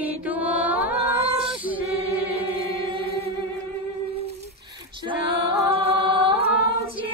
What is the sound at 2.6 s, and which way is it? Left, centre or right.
Chant, centre.